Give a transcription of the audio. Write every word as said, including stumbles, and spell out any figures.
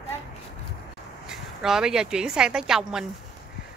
Rồi bây giờ chuyển sang tới chồng mình.